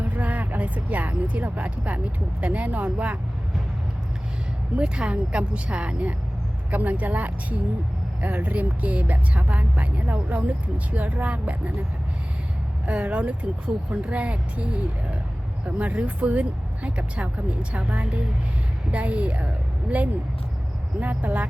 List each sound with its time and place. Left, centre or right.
0.1 s speech: right
4.8 s speech: centre
12.8 s speech: right
15.6 s speech: right
21.0 s speech: right